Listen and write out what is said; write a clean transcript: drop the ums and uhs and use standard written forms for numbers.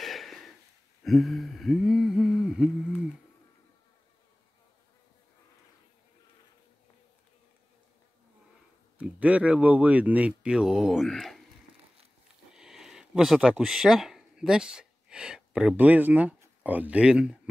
Деревовидний піон. Висота куща десь приблизно 1